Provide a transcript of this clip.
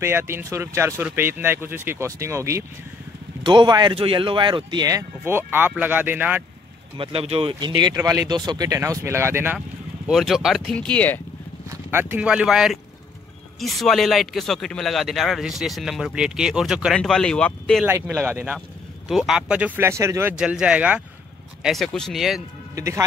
या 300 रुपये, 400 रुपये, इतना ही कुछ इसकी कॉस्टिंग होगी। दो वायर जो येलो वायर होती हैं वो आप लगा देना, मतलब जो इंडिकेटर वाली दो सॉकेट है ना उसमें लगा देना। और जो अर्थिंग की है, अर्थिंग वाली वायर इस वाले लाइट के सॉकेट में लगा देना, registration number plate के। और जो करंट वाले वो आप टेल लाइट में लगा देना, तो आपका जो फ्लैशर जो है जल जाएगा। ऐसे कुछ नहीं है, दिखा।